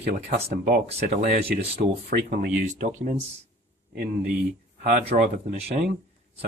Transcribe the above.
Custom box, it allows you to store frequently used documents in the hard drive of the machine. So